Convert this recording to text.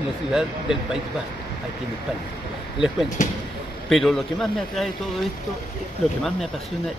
Una ciudad del País Vasco, aquí en España. Les cuento. Pero lo que más me atrae todo esto, lo que más me apasiona.